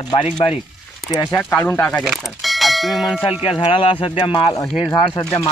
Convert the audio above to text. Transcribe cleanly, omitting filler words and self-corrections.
बारीक बारीक ते अशा काढून टाकायच्या असतात. आता तुम्ही म्हणसाल की या झाडाला सध्या माल, हे झाड सध्या.